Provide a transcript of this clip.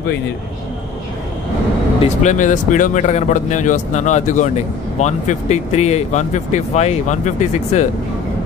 పోయింది. డిస్ప్లే మీద స్పీడోమీటర్ కనపడుతుందేమో చూస్తున్నాను. అదిగోండి 153, 155, 156.